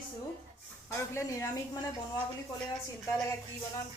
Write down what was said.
আৰু এইফালে নিৰামিষ মানে বনোৱা বুলি ক'লে আৰু চিন্তা লাগে, কি বনাম।